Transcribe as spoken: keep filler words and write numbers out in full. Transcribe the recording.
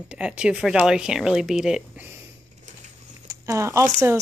At two for a dollar, you can't really beat it. Uh, also,